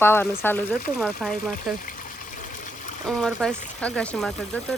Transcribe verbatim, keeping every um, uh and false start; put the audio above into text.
પાવાનું ચાલુ જ હતું. મારા ભાઈ માથે, મારા ભાઈ અગાશી માથે જતો.